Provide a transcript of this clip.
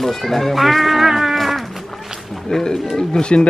കൃഷിന്റെ.